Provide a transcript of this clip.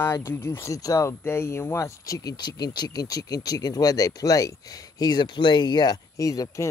Juju sits all day and watch chicken, chicken, chicken, chicken, chickens where they play. He's a player. He's a pimp.